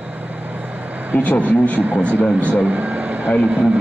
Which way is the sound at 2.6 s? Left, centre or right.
Right.